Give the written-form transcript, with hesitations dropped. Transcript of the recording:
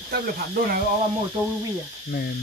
တၢ်ဘျုးဖးဒိၣ်နၤ အီၣ်ဘၣ်မိၢ်တိၢ်ဝံၣ်ဝံၣ်ယၤ.